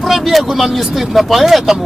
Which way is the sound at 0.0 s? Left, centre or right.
Centre.